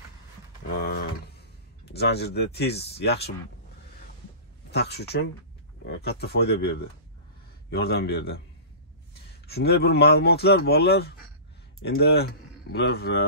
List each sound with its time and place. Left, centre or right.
0.7 s a sound: left
1.9 s speech: left
4.6 s speech: left